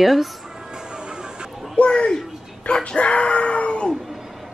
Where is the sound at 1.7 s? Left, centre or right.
Left.